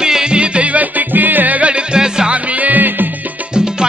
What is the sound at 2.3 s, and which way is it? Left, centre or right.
Music, right.